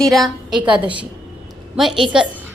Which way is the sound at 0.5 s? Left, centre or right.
Centre.